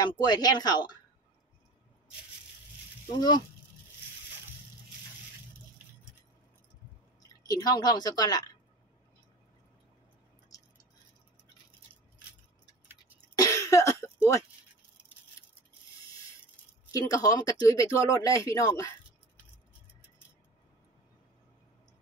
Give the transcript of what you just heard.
ตำกล้วยแทนข้าว ลุงดู กินฮองท้องซะก่อนล่ะ โอ้ย กลิ่นกะหอมกระจุยไปทั่วรถเลยพี่น้อง